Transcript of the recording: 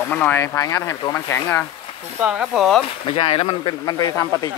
ออกมาหน่อยพายงัดให้ตัวมันแข็งอ่ะ ถูกต้องครับผม ไม่ใช่แล้วมันไปทำปฏิ